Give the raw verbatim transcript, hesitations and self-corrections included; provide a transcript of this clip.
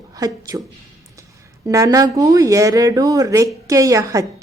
ಹಚ್ಚು. ನನಗೂ ಎರಡು ರೆಕ್ಕೆಯ ಹಚ್ಚು.